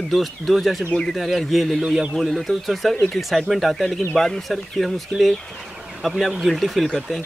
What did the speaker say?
दोस्त जैसे बोल देते हैं अरे यार ये ले लो या वो ले लो, तो सर एक एक्साइटमेंट आता है, लेकिन बाद में सर फिर हम उसके लिए अपने आप को गिल्टी फील करते हैं।